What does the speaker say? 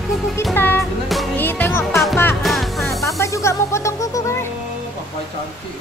Kuku kita. Ih, tengok papa. Papa juga mau potong kuku kan? Papa cantik.